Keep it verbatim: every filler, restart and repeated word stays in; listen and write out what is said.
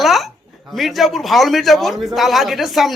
মির্জাপুর, ভাওয়াল মির্জাপুর, তালহা গেটের সামনে।